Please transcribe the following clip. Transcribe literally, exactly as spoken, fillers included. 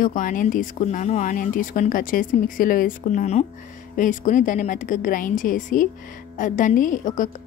ఒక ఆనియన్ తీసుకున్నాను. ఆనియన్ తీసుకొని కట్ చేసి మిక్సీలో వేసుకున్నాను. వేసుకుని దాన్ని మెత్తగా గ్రైండ్ చేసి దాన్ని ఒక.